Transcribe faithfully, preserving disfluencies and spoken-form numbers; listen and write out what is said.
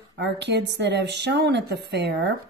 Are kids that have shown at the fair.